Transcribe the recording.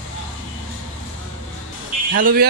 Hello.